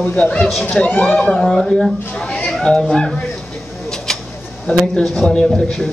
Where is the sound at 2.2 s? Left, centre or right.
Left.